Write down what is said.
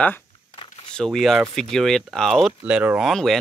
So we are figure it out later on when.